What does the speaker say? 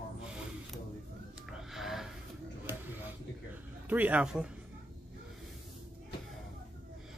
3 Alpha.